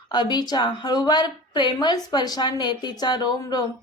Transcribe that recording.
अभिच्या हळुवार प्रेमळ स्पर्शाने तिचा रोम रोम.